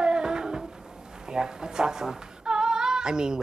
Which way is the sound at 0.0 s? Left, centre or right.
Centre.